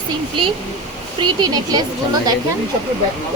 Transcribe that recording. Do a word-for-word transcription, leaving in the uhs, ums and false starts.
Simply pretty নেকলেসগুলো দেখেন।